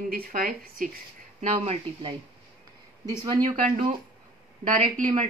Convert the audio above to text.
In this 5, 6. Now multiply. This one you can do directly.